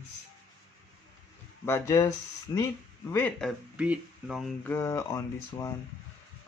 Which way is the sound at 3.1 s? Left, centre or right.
Centre.